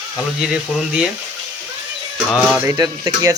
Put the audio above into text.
কালো জিরে ফোড়ন দিয়ে। আর এটাতে কি আছে?